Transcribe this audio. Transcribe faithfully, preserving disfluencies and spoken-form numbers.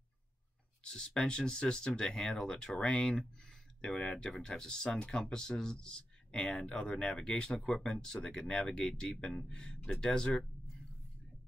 Suspension system to handle the terrain. They would add different types of sun compasses and other navigational equipment so they could navigate deep in the desert.